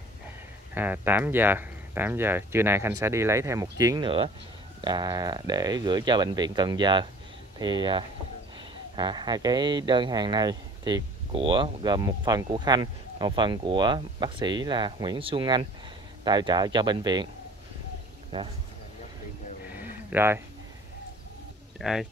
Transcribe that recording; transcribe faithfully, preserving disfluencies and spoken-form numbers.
À, tám giờ, tám giờ trưa nay Khanh sẽ đi lấy thêm một chuyến nữa à, để gửi cho bệnh viện Cần Giờ. Thì à, à, hai cái đơn hàng này thì của gồm một phần của Khanh, một phần của bác sĩ là Nguyễn Xuân Anh tài trợ cho bệnh viện. Đó. Rồi. Đây.